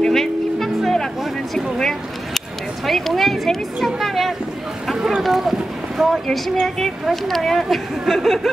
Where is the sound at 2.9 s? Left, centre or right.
Centre.